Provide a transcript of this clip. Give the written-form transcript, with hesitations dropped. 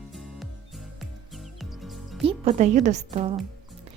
І подаю до столу.